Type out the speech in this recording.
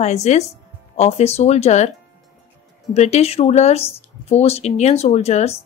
Sacrifices of a soldier, British rulers forced Indian soldiers.